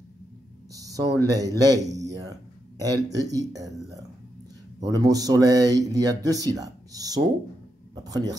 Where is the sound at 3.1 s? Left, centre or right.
Centre.